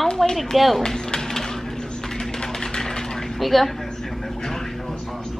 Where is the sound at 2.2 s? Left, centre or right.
Left.